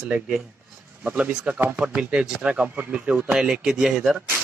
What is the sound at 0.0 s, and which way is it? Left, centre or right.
A man's voice, centre.